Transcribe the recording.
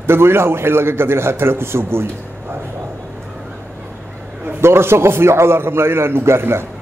Dadweynaha wixii laga gadi lahaa tala ku soo gooye. Doorasho qof iyo codaan rabnaa inaanu gaarnaa.